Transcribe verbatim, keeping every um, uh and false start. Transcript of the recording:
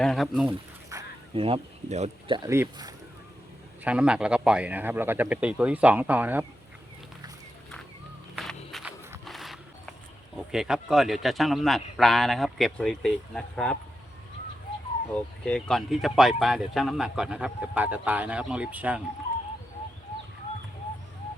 นะครับนู่น นี่ครับ เดี๋ยวจะรีบ ชั่งน้ำหนักแล้วก็ปล่อยนะครับ แล้วก็จะไปตีตัวที่สองต่อนะครับ โอเคครับ ก็เดี๋ยวจะชั่งน้ำหนักปลานะครับ เก็บสถิตินะครับ โอเค ก่อนที่จะปล่อยปลาเดี๋ยวชั่งน้ำหนักก่อนนะครับเดี๋ยวปลาจะตายนะครับต้องรีบชั่ง